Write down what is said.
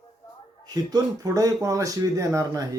इथून पुढेही कोणाला शिवी देणार नाही.